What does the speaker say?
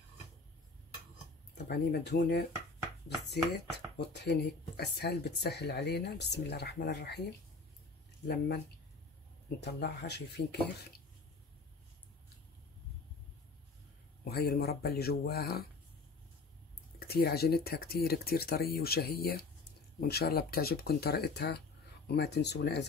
طبعا هي مدهونة بالزيت والطحين، هيك أسهل، بتسهل علينا. بسم الله الرحمن الرحيم. لما نطلعها شايفين كيف؟ وهي المربى اللي جواها كتير عجينتها كتير كتير طرية وشهية، وإن شاء الله بتعجبكم طريقتها، وما تنسونا.